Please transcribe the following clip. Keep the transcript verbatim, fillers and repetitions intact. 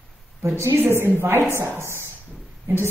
But Jesus invites us into